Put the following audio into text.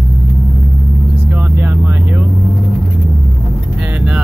Just gone down my hill, and